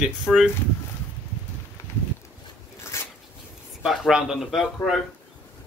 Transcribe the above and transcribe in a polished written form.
It through, back round on the Velcro.